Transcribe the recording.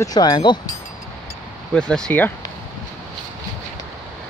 The triangle with this here.